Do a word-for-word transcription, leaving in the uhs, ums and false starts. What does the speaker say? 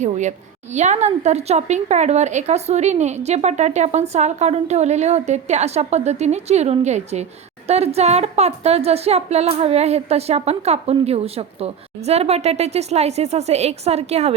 घेऊयात. यानंतर चॉपिंग पॅडवर एका सुरीने जे बटाटे आपण साल काढून ठेवलेले होते ते अशा पद्धतीने चिरून घ्यायचे. तर जाड पातळ जसे आपल्याला हवे आहेत तसे आपण कापून घेऊ शकतो. जर बटाट्याचे स्लायसेस असे एकसारखे हवे.